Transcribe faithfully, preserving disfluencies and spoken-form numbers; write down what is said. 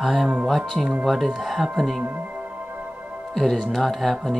I am watching what is happening. It is not happening.